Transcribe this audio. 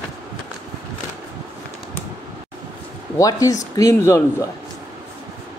What is Crimson Joy?